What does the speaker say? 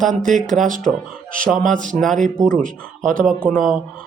তান্ত্রিক রাষ্ট্র, সমাজ, নারী, পুরুষ অথবা কোনো।